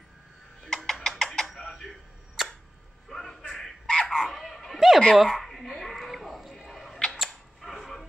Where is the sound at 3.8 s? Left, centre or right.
Centre.